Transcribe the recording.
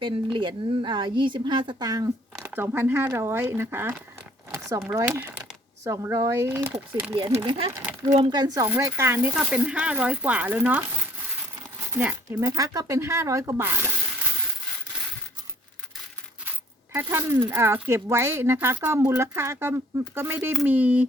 เป็นเหรียญ25 สตางค์2,500นะคะ200 260เหรียญเห็นไหมคะ รวมกัน2รายการนี้ก็เป็น500กว่าแล้วเนาะ เนี่ยเห็นไหมคะก็เป็น500กว่าบาทอะ ถ้าท่านเก็บไว้นะคะ ก็มูลค่าก็ไม่ได้มี